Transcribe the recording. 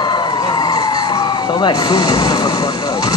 Tell that coon to shut the fuck up.